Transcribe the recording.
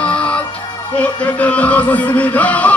But them not go see me down.